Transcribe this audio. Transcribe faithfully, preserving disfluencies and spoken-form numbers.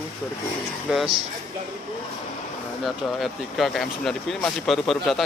dua ribu tujuh belas. Nah, ini ada R tiga K M sembilan ribu, ini masih baru-baru datang.